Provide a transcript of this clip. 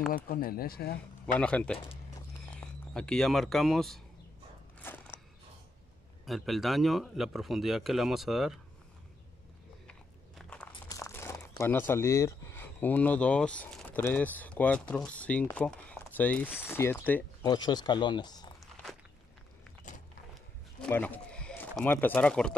Igual con el S, ¿eh? Bueno, gente, aquí ya marcamos el peldaño, la profundidad que le vamos a dar. Van a salir 1, 2, 3, 4, 5, 6, 7, 8 escalones. Bueno, vamos a empezar a cortar.